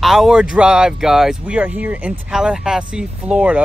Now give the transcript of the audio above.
Hour drive, guys. We are here in Tallahassee, Florida.